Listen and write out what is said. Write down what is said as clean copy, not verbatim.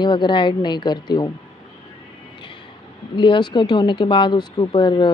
वगैरह ऐड नहीं करती हूँ। लेयर्स कट होने के बाद उसके ऊपर।